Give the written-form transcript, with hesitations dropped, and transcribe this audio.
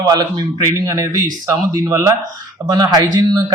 వాళ్ళకి మేము ట్రైనింగ్ అనేది ఇస్తాము. దీనివల్ల మన హైజీన్.